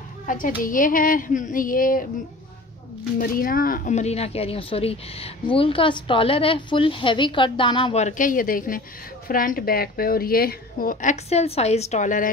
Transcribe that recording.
अच्छा जी, ये है, ये मरीना, मरीना कह रही हूँ सॉरी, वूल का स्टॉलर है, full heavy cut दाना वर्क है, ये देख लें फ्रंट बैक पे, और ये वो XL size स्टॉलर है।